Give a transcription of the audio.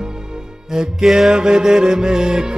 E che a vedere me.